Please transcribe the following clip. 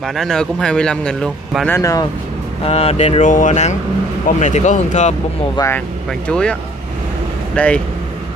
Banana cũng 25.000 luôn. Banana Dendro nắng. Bông này thì có hương thơm, bông màu vàng, vàng chuối á. Đây.